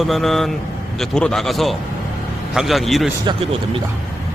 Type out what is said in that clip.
그러면은 이제 도로 나가서 당장 일을 시작해도 됩니다.